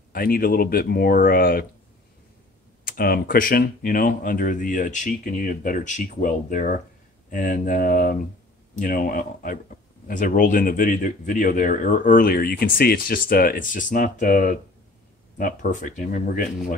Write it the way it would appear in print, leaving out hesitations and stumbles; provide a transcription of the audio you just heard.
I need a little bit more cushion, you know, under the cheek. I need a better cheek weld there. And, you know, as I rolled in the video there earlier, you can see it's just not perfect. I mean, we're getting